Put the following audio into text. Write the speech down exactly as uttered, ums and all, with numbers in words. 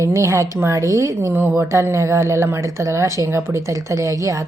ಎಣ್ಣೆ ಹಾಕಿ ಮಾಡಿ, ನಿಮ್ಮ ಹೋಟೆಲ್ನ್ಯಾಗ ಅಲ್ಲೆಲ್ಲ ಮಾಡಿರ್ತಾರಲ್ಲ ಶೇಂಗಾ ಪುಡಿ ತರಿ ತರಿಯಾಗಿ. ಆ.